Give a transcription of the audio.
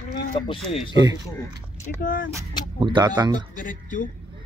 Kita ko siya eh. Sabi ko, oh. Magtatang Diretso.